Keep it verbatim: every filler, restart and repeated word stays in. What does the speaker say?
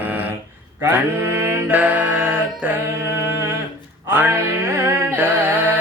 கண்டதன் அண்ட.